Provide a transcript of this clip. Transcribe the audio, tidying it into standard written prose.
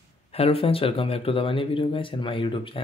Hello friends, welcome back to the money video guys and my YouTube channel.